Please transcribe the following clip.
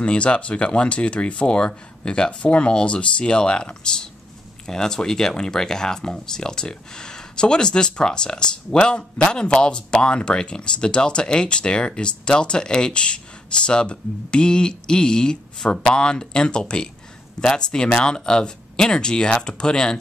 These up, so we've got 1, 2, 3, 4. We've got 4 moles of Cl atoms. Okay, that's what you get when you break a half mole of Cl2. So what is this process? Well, that involves bond breaking. So the delta H there is delta H sub BE for bond enthalpy. That's the amount of energy you have to put in.